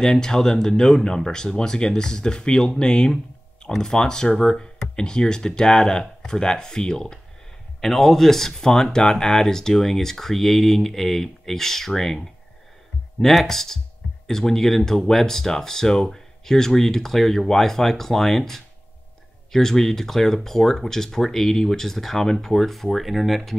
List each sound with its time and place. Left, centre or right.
0.0 s speech: centre